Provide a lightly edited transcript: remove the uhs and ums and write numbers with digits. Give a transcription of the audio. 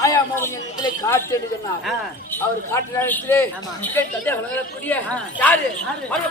மாயா மோகன் காற்று என்று சொன்னார். அவர் காற்று நேரத்திலே தந்தை வழங்கக்கூடிய யாரு?